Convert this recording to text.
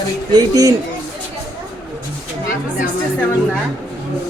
18. 67.